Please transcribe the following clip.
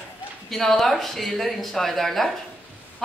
Binalar, şehirler inşa ederler.